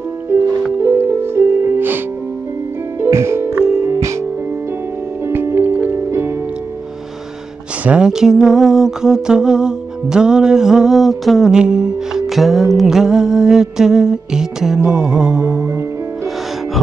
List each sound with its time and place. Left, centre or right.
0.7 s music: right
3.0 s music: right
5.3 s music: right
7.8 s music: centre